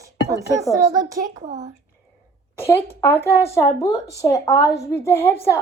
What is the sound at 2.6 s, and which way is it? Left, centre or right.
A woman's voice, centre.